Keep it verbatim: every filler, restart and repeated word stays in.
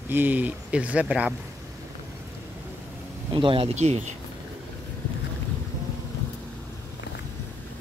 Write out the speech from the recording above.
E eles é brabo. Vamos dar uma olhada aqui, gente.